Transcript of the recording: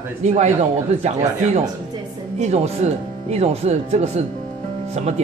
另外一种我不是讲过，第一种，一种是这个是什么点？